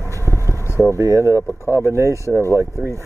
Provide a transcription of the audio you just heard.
So it'll be ended up a combination of like 3